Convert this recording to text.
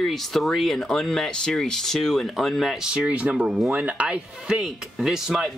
Series 3 and Unmatched Series 2 and Unmatched Series number 1. I think this might